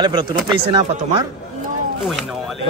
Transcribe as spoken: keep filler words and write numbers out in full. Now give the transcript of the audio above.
Vale, pero tú no pediste nada para tomar. No. Uy, no, vale.